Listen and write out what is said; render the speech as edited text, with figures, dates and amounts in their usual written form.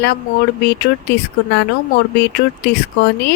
ఇలా 3 బీట్రూట్ తీసుకున్నాను. 3 బీట్రూట్ తీసుకొని.